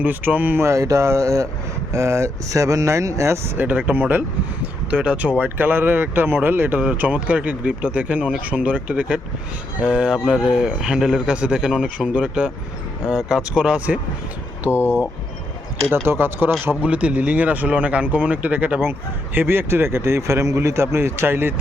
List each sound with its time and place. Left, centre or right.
0.0 s speech: right
0.6 s speech: right
1.9 s speech: right
3.6 s speech: right
4.6 s a sound: centre
5.4 s speech: right
16.0 s speech: right
16.8 s speech: right
18.8 s speech: right